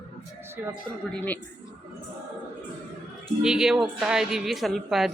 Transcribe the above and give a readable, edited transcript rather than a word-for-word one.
ಶಿವಪ್ಪನ ಗುಡಿನೇ. ಹೀಗೆ ಹೋಗ್ತಾ ಇದ್ದೀವಿ ಸ್ವಲ್ಪ.